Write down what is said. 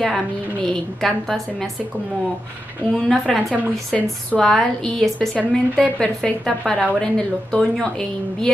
A mí me encanta, se me hace como una fragancia muy sensual y especialmente perfecta para ahora en el otoño e invierno.